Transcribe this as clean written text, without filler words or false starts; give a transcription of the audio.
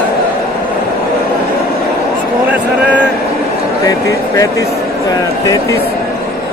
Score है sir 33 35 33।